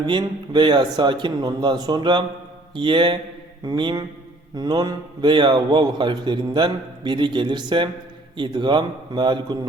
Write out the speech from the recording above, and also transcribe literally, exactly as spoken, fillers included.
Tenvin veya sakin nundan sonra ye, mim, nun veya vav harflerinden biri gelirse idgam meal.